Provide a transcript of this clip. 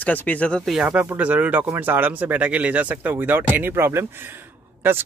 का स्पेस आता है, तो यहाँ पे आप अपने ज़रूरी डॉक्यूमेंट्स आराम से बैठा के ले जा सकते हो without any problem. Touch.